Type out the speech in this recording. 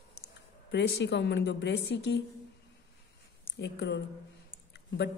Brassica बन गयो brassicae 1 crore.